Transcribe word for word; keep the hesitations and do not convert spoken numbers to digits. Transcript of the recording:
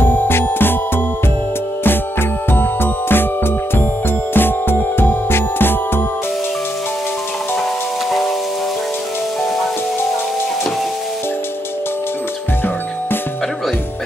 Ooh, it's way dark. I don't really, I